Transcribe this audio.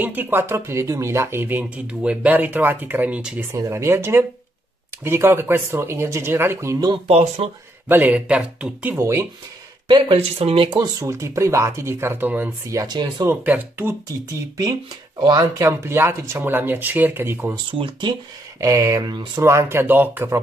24 aprile 2022. Ben ritrovati cari amici dei Segni della Vergine. Vi ricordo che queste sono energie generali, quindi non possono valere per tutti voi. Per quelli ci sono i miei consulti privati di cartomanzia, ce ne sono per tutti i tipi. Ho anche ampliato, diciamo, la mia cerchia di consulti, sono anche ad hoc proprio.